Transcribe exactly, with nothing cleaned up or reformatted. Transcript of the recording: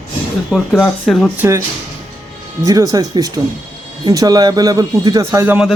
এরপর ক্রাক্সের হচ্ছে zero size piston. ইনশাল্লাহ অ্যাভেলেবেল প্রতিটা সাইজ আমাদের।